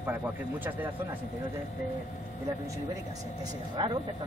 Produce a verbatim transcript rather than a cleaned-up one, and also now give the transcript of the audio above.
Para cualquier, muchas de las zonas interiores de, de, de la península ibérica es, es raro ver.